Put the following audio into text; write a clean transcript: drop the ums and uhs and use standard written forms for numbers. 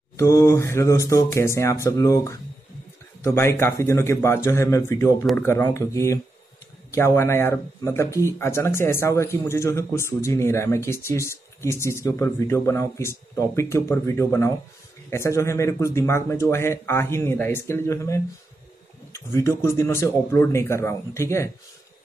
तो हेलो दोस्तों, कैसे हैं आप सब लोग। तो भाई काफ़ी दिनों के बाद जो है मैं वीडियो अपलोड कर रहा हूँ, क्योंकि क्या हुआ ना यार, मतलब कि अचानक से ऐसा हुआ कि मुझे जो है कुछ सूझ ही नहीं रहा है। मैं किस चीज़ के ऊपर वीडियो बनाऊँ, किस टॉपिक के ऊपर वीडियो बनाऊँ, ऐसा जो है मेरे कुछ दिमाग में जो है आ ही नहीं रहा है। इसके लिए जो है मैं वीडियो कुछ दिनों से अपलोड नहीं कर रहा हूँ, ठीक है।